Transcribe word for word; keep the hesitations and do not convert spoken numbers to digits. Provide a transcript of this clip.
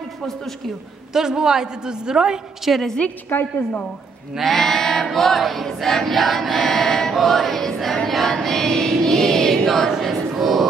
Пастушків. Тож бувайте тут здорові, через рік чекайте знову. Небо і земля, небо і земля нині торжествує.